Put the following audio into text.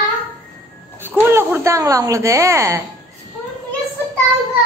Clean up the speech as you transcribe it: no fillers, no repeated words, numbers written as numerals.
ஸ்கூல்ல கொடுத்தாங்களா உங்களுக்கு?